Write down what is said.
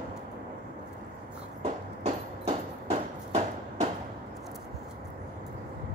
(no speech)